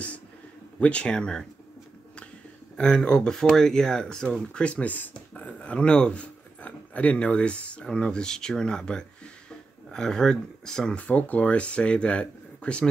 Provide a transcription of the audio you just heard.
Witch Hammer. And oh, before, yeah, so Christmas, I don't know if, I didn't know this, I don't know if this is true or not, but I've heard some folklorists say that Christmas